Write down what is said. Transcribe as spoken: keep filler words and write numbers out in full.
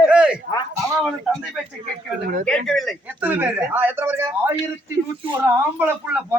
ஏய், அவன் அவன் தந்தை பேச்சை கேட்கவில்லை. கேட்கவில்லை. எத்தனை பேரு? ஆ, எத்தனை பேருங்க? ஆயிரத்தி நூத்தி ஒரு ஆம்பளை புள்ள.